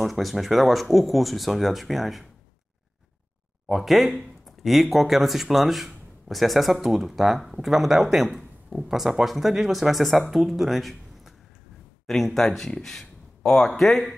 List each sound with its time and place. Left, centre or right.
0.0 s speech: centre
3.6 s speech: centre